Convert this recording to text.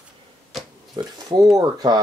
But 4